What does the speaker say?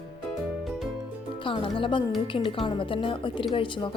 കാണാൻ നല്ല ഭംഗിയൊക്കെ ഉണ്ട്. കാണുമ്പോൾ തന്നെ ഒത്തിരി കഴിച്ച് നോക്കാൻ.